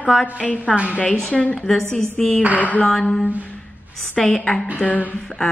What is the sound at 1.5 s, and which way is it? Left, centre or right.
A woman's voice, centre.